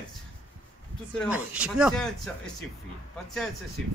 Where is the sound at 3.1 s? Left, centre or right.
Centre.